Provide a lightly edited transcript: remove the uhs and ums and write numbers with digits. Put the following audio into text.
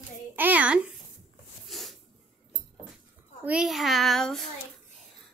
And we have